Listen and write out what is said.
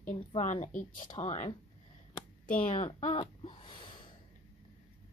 In front each time. Down, up.